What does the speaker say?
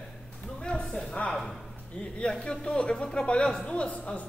No meu cenário, e aqui eu vou trabalhar as duas.